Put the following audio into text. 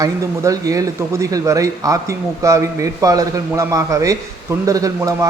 5 முதல் 7 தொகுதிகள் வரை அதிமுகவின் வேட்பாளர்கள் மூலமாகவே, தொண்டர்கள் மூலமாக.